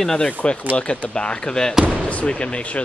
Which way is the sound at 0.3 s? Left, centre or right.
Left.